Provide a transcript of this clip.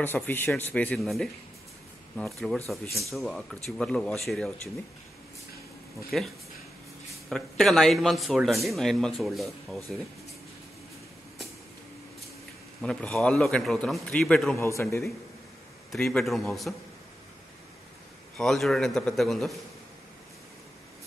Sufficient space ఉందండి. నార్త్లో కూడా సఫిషియంట్. అక్కడ చివరిలో వాష్ ఏరియా వచ్చింది. ఓకే, కరెక్ట్గా 9 మంత్స్ ఓల్డ్ అండి. 9 months old house ఇది. మనం ఇప్పుడు హాల్లోకి ఎంటర్ అవుతున్నాం. 3 బెడ్రూమ్ హౌస్ అండి ఇది. 3 bedroom house. Hall చూడండి ఎంత పెద్దగా ఉందో.